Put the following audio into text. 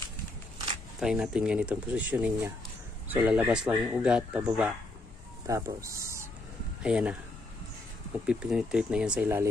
Try natin ganitong positioning niya. So lalabas lang yung ugat pababa. Tapos ayan na. Magpipenetrate na yan sa ilalim.